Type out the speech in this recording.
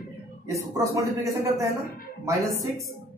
इसको cross multiplication करते हैं ना, -6।